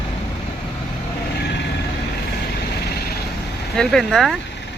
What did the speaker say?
వెళ్ళిపోయిందా?